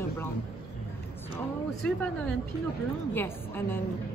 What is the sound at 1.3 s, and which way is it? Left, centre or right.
A woman's voice, centre.